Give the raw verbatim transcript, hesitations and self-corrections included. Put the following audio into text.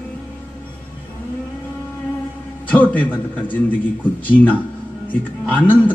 छोटे बनकर जिंदगी को जीना एक आनंद।